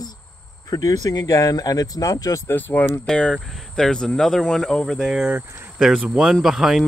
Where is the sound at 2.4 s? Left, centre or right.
Left.